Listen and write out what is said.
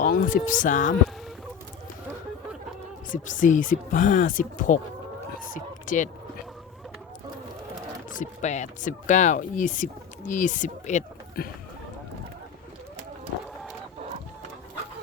13 14 15 16 17 18 19 20 21.